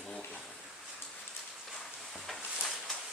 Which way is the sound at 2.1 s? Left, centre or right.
Centre.